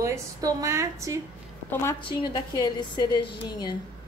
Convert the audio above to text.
Dois tomate, tomatinho daquele cerejinha.